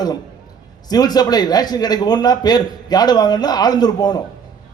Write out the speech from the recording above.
Civil supply ration கடைக்கு போகணுன்னா பேர் கார்டு வாங்கணும்னா ஆலந்தூர் போகணும்.